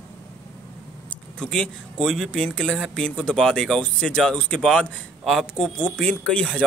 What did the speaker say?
क्योंकि कोई भी पेन किलर है पेन को दबा देगा, उसके बाद आपको वो पेन कई हज़ार।